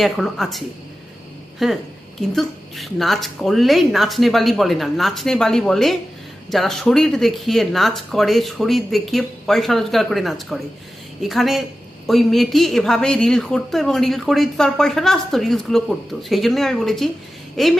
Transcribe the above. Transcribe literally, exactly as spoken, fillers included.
এখনও আছে। হ্যাঁ, কিন্তু নাচ করলেই নাচনে বালি বলে না, নাচনে বালি বলে যারা শরীর দেখিয়ে নাচ করে, শরীর দেখিয়ে পয়সা রোজগার করে নাচ করে। এখানে ওই মেয়েটি এভাবেই রিল করতো এবং রিল করেই তার পয়সাটা আসতো, রিলসগুলো করতো। সেই জন্যই আমি বলেছি এই।